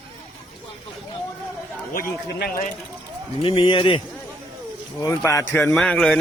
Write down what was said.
โอ้ยิงคืนนั่งเลย มันไม่มีอะดิ โอ้มันป่าเถื่อนมากเลย